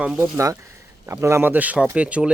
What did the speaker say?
সম্ভব না। আপনারা আমাদের শপে চলে।